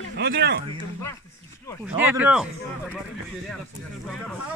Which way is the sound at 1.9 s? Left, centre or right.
Centre.